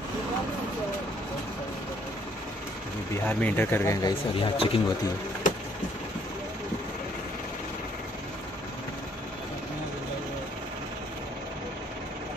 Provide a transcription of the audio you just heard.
अभी बिहार में इंटर कर गए हैं गाइस और यहाँ चेकिंग होती है।